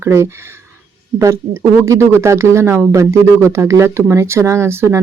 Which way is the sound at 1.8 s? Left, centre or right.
Right.